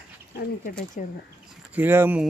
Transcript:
അത് നിൽക്കട്ടെ, ചെറുത്. കിലോ.